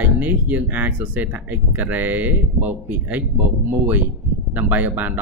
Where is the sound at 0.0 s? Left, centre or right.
Right.